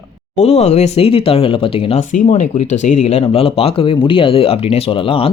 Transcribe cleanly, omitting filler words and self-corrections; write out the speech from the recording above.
பொதுவாகவே செய்தித்தாள்களில் பார்த்தீங்கன்னா சீமானை குறித்த செய்திகளை நம்மளால் பார்க்கவே முடியாது அப்படின்னே சொல்லலாம்.